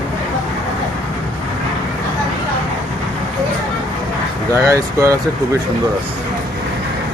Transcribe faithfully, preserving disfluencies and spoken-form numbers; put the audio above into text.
জায়গা স্কোয়ার আছে, খুবই সুন্দর আছে।